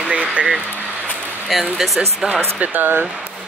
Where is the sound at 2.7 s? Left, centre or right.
Right.